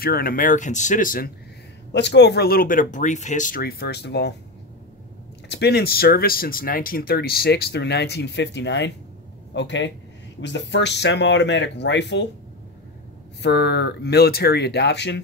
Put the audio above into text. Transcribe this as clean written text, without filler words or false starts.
If you're an American citizen, let's go over a little bit of brief history first of all. It's been in service since 1936 through 1959, okay? It was the first semi-automatic rifle for military adoption.